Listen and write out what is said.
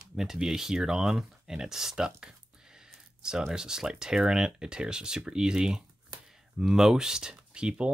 meant to be adhered on, and it's stuck. So there's a slight tear in it. It tears super easy. Most people